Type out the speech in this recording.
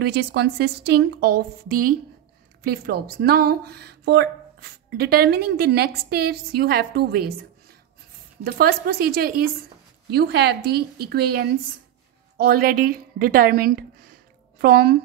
Which is consisting of the flip-flops. Now for determining the next states, you have two ways. The first procedure is you have the equations already determined from.